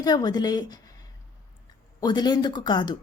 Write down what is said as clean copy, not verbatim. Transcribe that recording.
వదిలేందుకు కాదు.